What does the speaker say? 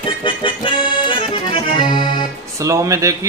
Slow में देखिए।